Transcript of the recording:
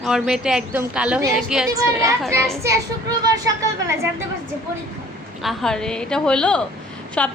আমার মেয়েটা একদম কালো হয়ে গিয়েছে। বৃহস্পতিবার রাত্রে আসছে, শুক্রবার সকালবেলা জানতে পারছে পরীক্ষা। আহারে, এটা হলো সব।